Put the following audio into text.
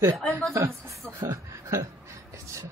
얼마 전에 샀어. 그쵸.